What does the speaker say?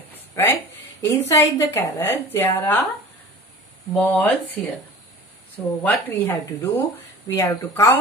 Right? Inside the carrot there are balls here. So what we have to do, we have to count.